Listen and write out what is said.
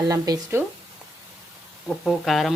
అల్లం పేస్టు, ఉప్పు, కారం.